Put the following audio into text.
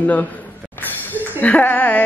Enough. Hi.